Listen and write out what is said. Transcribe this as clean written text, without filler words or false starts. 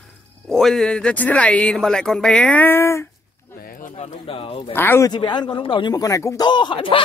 Ôi, thế này mà lại còn bé. Bé hơn con lúc đầu. Bé. À ừ, chỉ bé hơn con lúc đầu nhưng mà con này cũng to.